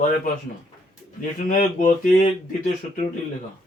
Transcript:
পরের প্রশ্ন, নিউটনের গতির দ্বিতীয় সূত্রটি লেখা।